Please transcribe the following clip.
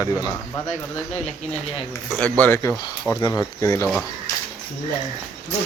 দিবে না। বাদাই করে দেখলে এগুলা কিনে নিয়ে একবার। একবার একে অরিজিনাল কিনে নেওয়া। বুঝলে?